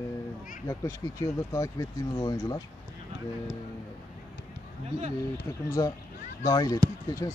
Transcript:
Yaklaşık 2 yıldır takip ettiğimiz oyuncular. Takımımıza dahil ettik. Geçen